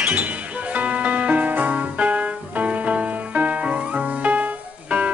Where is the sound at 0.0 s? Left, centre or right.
Right.